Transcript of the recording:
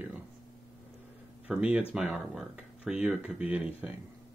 For me, it's my artwork. For you, it could be anything.